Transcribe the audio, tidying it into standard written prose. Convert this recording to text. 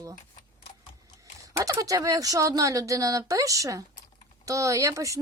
А то хоча б якщо одна людина напише, то я почну.